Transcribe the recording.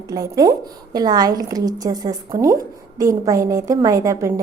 అట్లయితే ఇలా oil grease చేసేసుకుని దీనిపైన అయితే మైదా పిండి.